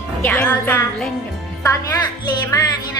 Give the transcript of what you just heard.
เดี๋ยวเราจะ เล่นกัน ตอนเนี้ยเลม่านี่นะ